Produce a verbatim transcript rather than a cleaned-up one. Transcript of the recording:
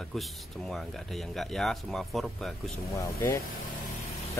Bagus semua, nggak ada yang nggak ya, semua four bagus semua, oke.